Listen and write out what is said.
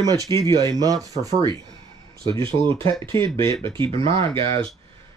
Pretty much give you a month for free. So just a little tidbit, but keep in mind, guys,